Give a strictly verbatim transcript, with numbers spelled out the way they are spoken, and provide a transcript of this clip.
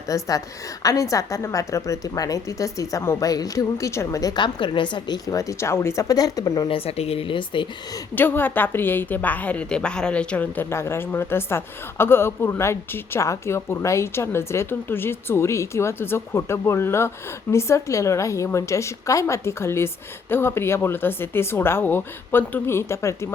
असतात आणि जाताना मात्र प्रतिमाने तिथंच तिचा मोबाईल ठेवून किचनमध्ये काम करण्यासाठी किंवा तिच्या आवडीचा पदार्थ बनवण्यासाठी गेलेली असते. जेव्हा आता प्रिया इथे बाहेर येते, बाहेर आल्याच्यानंतर नागराज म्हणत असतात, अगं पूर्णाजीच्या किंवा पूर्णाईच्या नजरेतून तुझी चोरी किंवा तुझं खोटं बोलणं निसटलेलं नाही, म्हणजे अशी काय माती खाल्लीस? तेव्हा प्रिया बोलत असते, ते सोडावं, पण तुम्ही त्या प्रतिमा.